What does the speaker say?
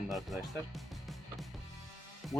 Arkadaşlar.